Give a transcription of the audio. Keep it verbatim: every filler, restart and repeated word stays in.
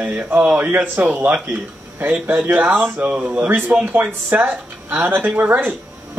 Oh, you got so lucky. Okay, bed down. So lucky. Respawn point set, and I think we're ready.